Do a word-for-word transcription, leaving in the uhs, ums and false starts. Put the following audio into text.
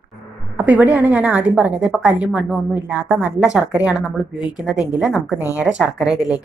അപ്പോൾ ഇവിടെയാണ് ഞാൻ ആദ്യം പറഞ്ഞത്, ഇപ്പോൾ കല്ലും മണ്ണും ഒന്നും ഇല്ലാത്ത നല്ല ശർക്കരയാണ് നമ്മൾ ഉപയോഗിക്കുന്നതെങ്കിൽ നമുക്ക് നേരെ ശർക്കര ഇതിലേക്ക്